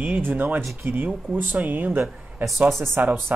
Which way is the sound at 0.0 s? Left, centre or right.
Right.